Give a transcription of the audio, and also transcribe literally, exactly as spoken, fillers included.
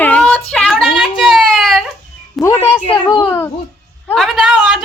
ভূত শেওড়া গাছের। ভূত এসছে, ভূত। আমি দাও।